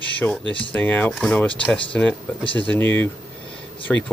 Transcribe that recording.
Short this thing out when I was testing it, but this is the new 3.